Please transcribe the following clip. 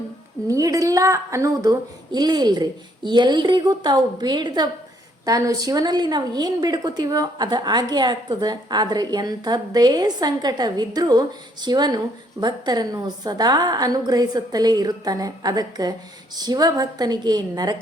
ನೀಡಿಲ್ಲ ಅನ್ನುವುದು ಇಲ್ಲಿ ಇಲ್ರಿ. ಎಲ್ರಿಗೂ ತಾವು ಬೇಡದ, ತಾನು ಶಿವನಲ್ಲಿ ನಾವು ಏನು ಬೇಡ್ಕೋತೀವೋ ಅದು ಹಾಗೆ ಆಗ್ತದೆ. ಆದರೆ ಎಂಥದ್ದೇ ಸಂಕಟವಿದ್ದರೂ ಶಿವನು ಭಕ್ತರನ್ನು ಸದಾ ಅನುಗ್ರಹಿಸುತ್ತಲೇ ಇರುತ್ತಾನೆ. ಅದಕ್ಕೆ ಶಿವಭಕ್ತನಿಗೆ ನರಕ.